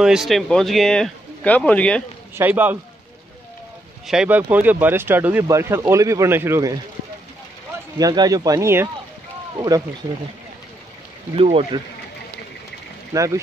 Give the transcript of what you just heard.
इस टाइम पहुंच गए हैं, कहाँ पहुंच गए हैं? शाहीबाग। शाहीबाग पहुंच गए, बारिश स्टार्ट हो गई, बारिश के साथ ओले भी पड़ना शुरू हो गए हैं। यहाँ का जो पानी है वो बड़ा खूबसूरत है, ब्लू वाटर, ना कोई।